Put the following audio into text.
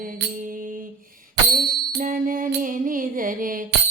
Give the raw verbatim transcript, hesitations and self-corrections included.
ಕೃಷ್ಣನ ನೆನೆದರೆ.